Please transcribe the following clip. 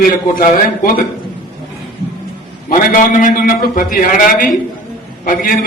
వేల కోట్ల ఆదాయం పోతుంది. మన గవర్నమెంట్ ఉన్నప్పుడు ప్రతి ఏడాది 15